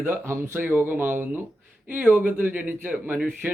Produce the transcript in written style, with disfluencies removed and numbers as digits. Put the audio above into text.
ഇത് ഹംസയോഗമാവുന്നു. ഈ യോഗത്തിൽ ജനിച്ച മനുഷ്യൻ.